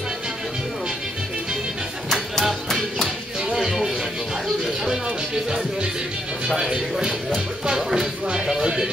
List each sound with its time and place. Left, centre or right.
2.4 s music: centre
3.5 s music: centre
4.8 s music: centre
6.4 s speech: centre
7.6 s music: centre